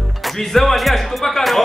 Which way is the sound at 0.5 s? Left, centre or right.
Centre.